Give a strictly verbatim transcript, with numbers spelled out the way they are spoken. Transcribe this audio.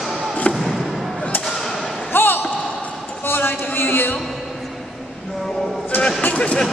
Halt! Hold, I do you yield? No.